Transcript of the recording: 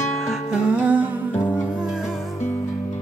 (no speech)